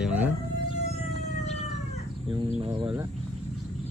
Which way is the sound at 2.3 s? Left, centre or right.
Centre.